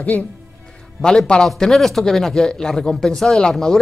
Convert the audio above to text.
Aquí, ¿vale? Para obtener esto que ven aquí, la recompensa de la armadura.